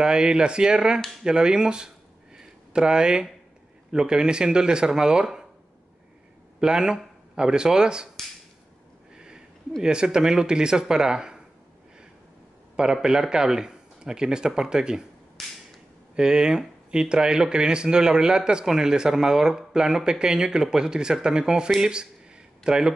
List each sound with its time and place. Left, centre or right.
0.0 s speech: centre
2.3 s a sound: centre
3.9 s speech: centre
6.6 s speech: centre
9.1 s a sound: centre
9.8 s speech: centre
12.7 s speech: centre
15.4 s a sound: centre
16.2 s speech: centre